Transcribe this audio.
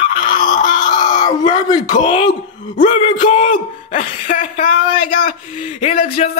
Reverend Kong! Reverend Kong! Oh my god, he looks just